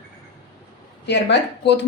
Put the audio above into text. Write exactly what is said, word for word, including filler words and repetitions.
ત્યારબાદ કોથમીર.